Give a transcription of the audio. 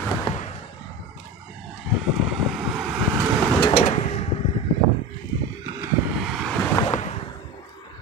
(no speech)